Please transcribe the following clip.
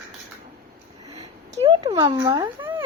Cute মাম্মা।